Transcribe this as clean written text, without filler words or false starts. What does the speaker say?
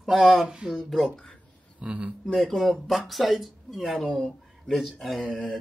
パーブロック。で、この backside にレジ、